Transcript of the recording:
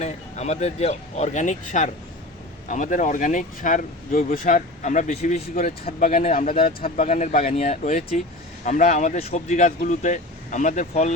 আমাদের যে অর্গানিক সার, আমাদের অর্গানিক সার, জৈব সার আমরা বেশি বেশি করে ছাদ বাগানে, আমরা যারা ছাদ বাগানের বাগানিয়া রয়েছি, আমরা আমাদের সবজি গাছগুলোতে, আমাদের ফল।